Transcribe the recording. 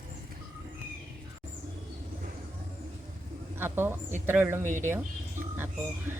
അപ്പോൾ ഇത്രയേ ഉള്ളൂ വീഡിയോ. അപ്പോൾ.